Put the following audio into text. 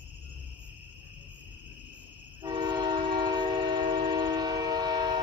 (no speech)